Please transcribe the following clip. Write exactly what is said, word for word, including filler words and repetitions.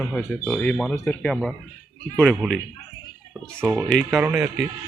হয়েছে। তো এই মানুষদেরকে আমরা কি করে ভুলি? সো এই কারণে আর কি।